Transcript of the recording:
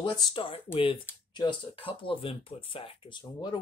Let's start with just a couple of input factors. And what do